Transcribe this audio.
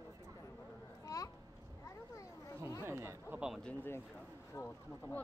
え？ほんまやね。パパも全然今日たまたま。